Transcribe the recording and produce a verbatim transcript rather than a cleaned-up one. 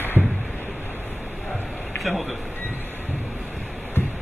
向后走。